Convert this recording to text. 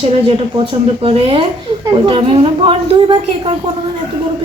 ছেলে যেটা পছন্দ করে ওইটা আমি মানে দুইবার খেয়ে, কারণ কোনোদিন এত বড়।